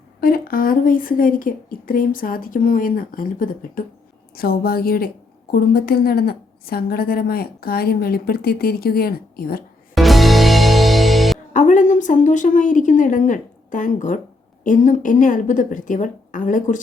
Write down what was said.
ഒരു 6 വയസ്സുകാരിക്ക് ഇത്രയും സാധിക്കുമോ എന്ന് അത്ഭുതപ്പെട്ടു. സൗഭാഗ്യയുടെ കുടുംബത്തിൽ നടന്ന സങ്കടകരമായ കാര്യം വെളിപ്പെടുത്തിയെത്തിയിരിക്കുകയാണ് ഇവർ. അവളെന്നും സന്തോഷമായിരിക്കുന്ന ഇടങ്ങൾ, thank God. എന്നും എന്നെ അത്ഭുതപ്പെടുത്തിയവൾ. അവളെക്കുറിച്ച്.